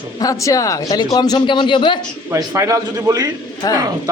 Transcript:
আচ্ছা, তাহলে কম সম কেমন কি হবে? ভাই ফাইনাল যদি বলি, হ্যাঁ।